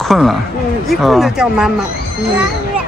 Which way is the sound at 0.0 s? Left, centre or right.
Centre.